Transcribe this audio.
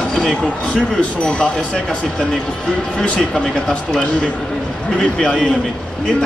Niinku syvyyssuunta ja sekä sitten niinku fysiikka, mikä tässä tulee hyvin, hyvin pian ilmi. Niitä.